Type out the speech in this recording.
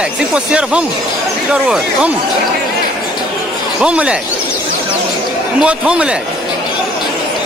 Sem coceira, vamos. Garoto, vamos. Vamos, moleque. Vamos outro, vamos, moleque.